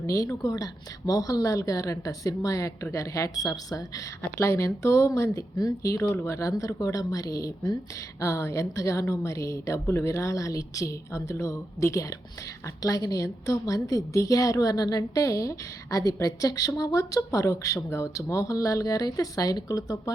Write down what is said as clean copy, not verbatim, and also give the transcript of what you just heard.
నేను కూడా Mohan Lal గారంట cinema actor గారు, hats off sir. అట్లాగనే ఎంతోమంది హీరోలు వారందరూ కూడా మరి ఎంతగానో మరి డబ్బులు విరాళాలు ఇచ్చి అందులో దిగారు. అట్లాగనే ఎంతోమంది దిగారు అనంటే అది ప్రత్యక్షం అవ్వచ్చు, పరోక్షం కావచ్చు. మోహన్ లాల్ గారు అయితే సైనికులతో పాటు.